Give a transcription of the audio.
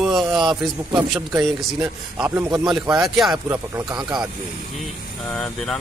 Facebook पर अपशब्द कहे हैं किसी ने, आपने मुकदमा लिखवाया, क्या है पूरा प्रकरण, कहाँ का आदमी है? जी, दिनांक।